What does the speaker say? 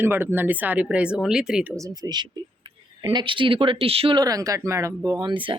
పడుతుందండి sari price, only 3000 free shipping. And next ఇది కూడా టిష్యూలో రంకాట్ మేడం, బాగుంది సార్.